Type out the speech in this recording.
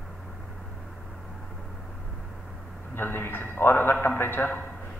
जल्दी विकसित। और अगर टेम्परेचर